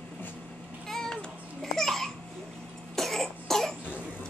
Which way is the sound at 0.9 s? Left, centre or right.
Centre.